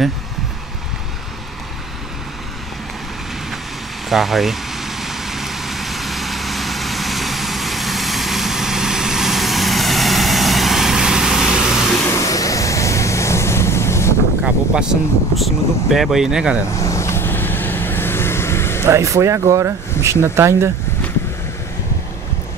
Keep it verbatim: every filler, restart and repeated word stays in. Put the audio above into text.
Carro aí. Acabou passando por cima do peba aí, né, galera? Aí foi agora. O bicho ainda tá ainda.